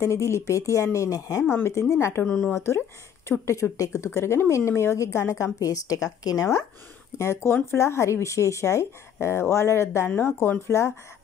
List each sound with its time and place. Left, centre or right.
0.0 s speech: left
1.4 s speech: left
7.2 s speech: left